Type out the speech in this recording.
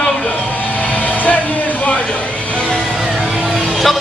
Older. 10 years wiser.